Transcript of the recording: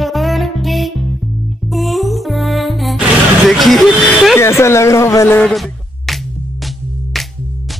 देखिए कैसा लग रहा हूँ पहले मेरे को।